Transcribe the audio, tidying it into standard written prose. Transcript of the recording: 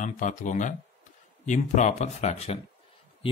பார்த்துக்கோங்க. Improper fraction.